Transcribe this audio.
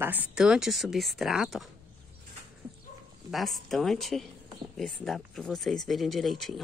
Bastante substrato, ó. Bastante. Vê se dá pra vocês verem direitinho.